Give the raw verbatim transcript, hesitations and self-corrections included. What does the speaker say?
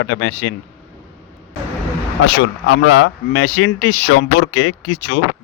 Machine. আসুন আমরা মেশিনটি সম্পর্কে কিছু।